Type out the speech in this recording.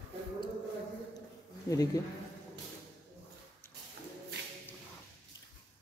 ये देखिए।